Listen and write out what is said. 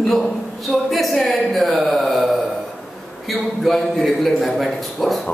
No. So they said he would join the regular mathematics course.